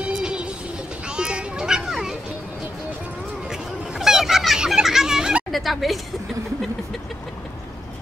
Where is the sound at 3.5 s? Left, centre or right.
Centre.